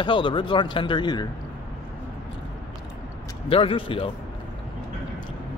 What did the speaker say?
Hell, the ribs aren't tender either. They are juicy though.